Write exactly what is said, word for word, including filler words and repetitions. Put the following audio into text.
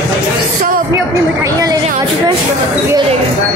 सब अपनी अपनी मिठाइयाँ लेने आ चुके हैं। ये देखें।